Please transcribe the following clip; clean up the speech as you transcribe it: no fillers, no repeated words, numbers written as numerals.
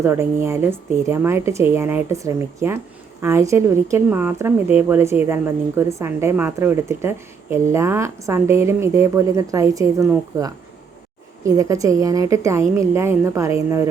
തുടങ്ങിയാൽ സ്ഥിരമായിട്ട് ചെയ്യാനായിട്ട് ശ്രമിക്കുക. ആഴ്ചയിൽ ഒരിക്കൽ മാത്രം ഇതേപോലെ ചെയ്താൽ മതി. നിങ്ങൾക്കൊരു സൺഡേ മാത്രം എടുത്തിട്ട് എല്ലാ സൺഡേയിലും ഇതേപോലെ ഒന്ന് ട്രൈ ചെയ്ത് നോക്കുക. ഇതൊക്കെ ചെയ്യാനായിട്ട് ടൈമില്ല എന്ന് പറയുന്നവർ.